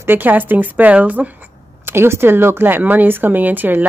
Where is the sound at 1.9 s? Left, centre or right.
Right.